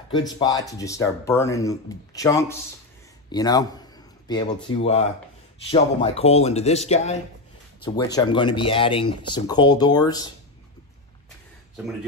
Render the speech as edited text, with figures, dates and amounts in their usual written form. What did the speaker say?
Good spot to just start burning chunks, you know, be able to shovel my coal into this guy, to which I'm going to be adding some coal doors. So I'm going to do